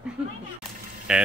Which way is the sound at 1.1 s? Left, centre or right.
Centre.